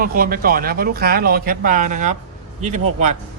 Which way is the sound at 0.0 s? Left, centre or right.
Right.